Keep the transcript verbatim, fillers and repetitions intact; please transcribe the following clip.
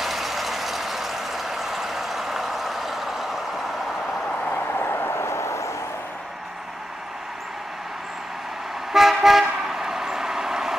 (no speech)